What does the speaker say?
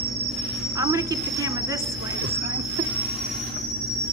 I'm gonna keep the camera this way this time.